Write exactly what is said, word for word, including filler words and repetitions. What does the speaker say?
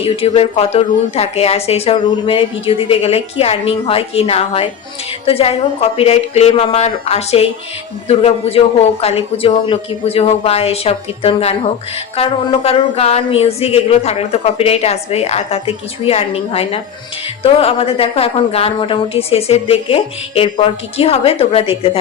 ইউটিউবের কত রুল থাকে, আর সেই সব রুল মেনে ভিডিও দিতে গেলে কি আর্নিং হয় কি না হয়। তো যাই হোক, কপিরাইট ক্লেম আমার আসেই, দুর্গা পুজো হোক, কালী পুজো হোক, লক্ষ্মী পুজো হোক বা এসব কীর্তন গান হোক, কারণ অন্য কারোর গান মিউজিক এগুলো থাকলে তো কপিরাইট আসবেই, আর তাতে কিছুই আর্নিং হয় না। তো আমাদের দেখো এখন গান মোটামুটি শেষের দিকে, এরপর কি কি হবে তোমরা দেখতে থাকো।